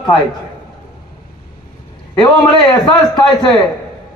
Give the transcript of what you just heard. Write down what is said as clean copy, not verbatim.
થાય છે, એવો મને અહેસાસ થાય છે.